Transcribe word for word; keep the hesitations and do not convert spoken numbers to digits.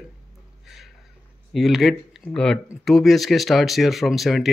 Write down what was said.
You will get uh, two B H K starts here from seventy.